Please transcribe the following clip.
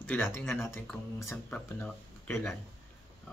Tingnan natin kung saan pa kailan.